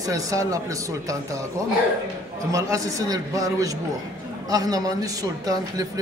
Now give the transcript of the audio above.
Se nsallab lis-sultan tagħkom? Imma l-qassisin il-kbar wiġbuh, Aħna m'għandniex sultan ħlief.